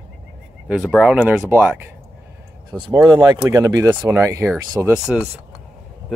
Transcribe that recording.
There's a brown and there's a black. So it's more than likely going to be this one right here. So this is